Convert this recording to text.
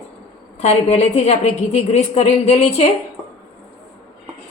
થાળી પહેલેથી જ આપણે ઘીથી ગ્રીસ કરી લીધેલી છે.